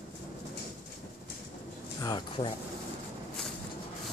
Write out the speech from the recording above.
Ah, crap.